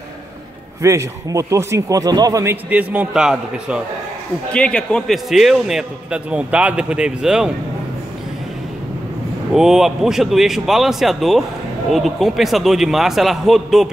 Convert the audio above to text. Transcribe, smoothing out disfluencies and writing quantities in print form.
Veja, o motor se encontra novamente desmontado, pessoal. O que que aconteceu, Neto, que está desmontado depois da revisão? A bucha do eixo balanceador ou do compensador de massa, ela rodou.